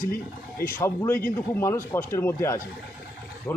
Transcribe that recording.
এই সবগুলোই কিন্তু খুব মানুষ কষ্টের মধ্যে আছে।